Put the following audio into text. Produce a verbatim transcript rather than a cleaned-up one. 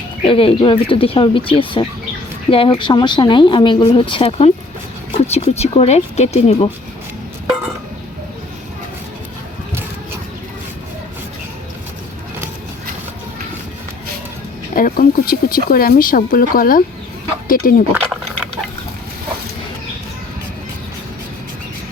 এই এইগুলোর ভিতর দেখে আবার বিচি আছে, যাই হোক সমস্যা নাই। আমি এগুলো হচ্ছে এখন কুচি কুচি করে কেটে নিব। এরকম কুচি কুচি করে আমি সবগুলো কলা কেটে নেব।